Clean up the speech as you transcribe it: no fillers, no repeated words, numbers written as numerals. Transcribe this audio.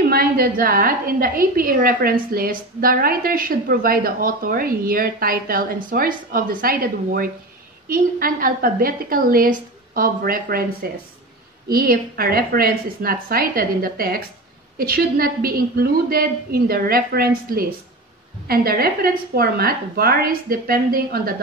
Reminded that in the APA reference list, the writer should provide the author, year, title, and source of the cited work in an alphabetical list of references. If a reference is not cited in the text, it should not be included in the reference list, and the reference format varies depending on the